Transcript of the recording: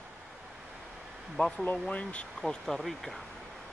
Buffalo Wings, Costa Rica.